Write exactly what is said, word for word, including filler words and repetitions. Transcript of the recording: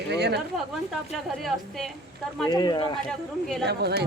जर भगवंत आपल्या घरी असते तर माझा मुलगा माझ्या घरून गेला नसता.